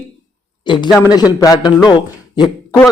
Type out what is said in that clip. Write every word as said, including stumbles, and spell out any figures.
Examination ప్యాటర్న్లో ఎక్కువ.